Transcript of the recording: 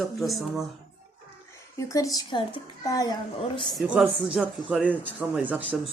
Burası ama. Yukarı çıkardık daha yani orası. Yukarı sıcak, yukarıya çıkamayız akşam.